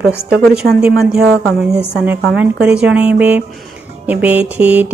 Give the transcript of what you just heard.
ପ୍ରସ୍ତୁତ କରୁଛନ୍ତି ମଧ୍ୟ କମେଣ୍ଟ ସେକ୍ସନରେ କମେଣ୍ଟ କରି ଜଣାଇବେ। ଏବେ ଏଇଠି।